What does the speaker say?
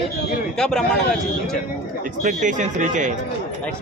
ఇంకా బ్రహ్మాండంగా చూపించారు. ఎక్స్పెక్టేషన్స్ రీచ్ అయ్యాయి.